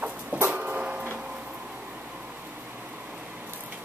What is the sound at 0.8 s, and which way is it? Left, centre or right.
Printer, centre.